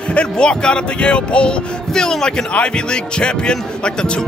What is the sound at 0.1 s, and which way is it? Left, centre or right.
Speech, left.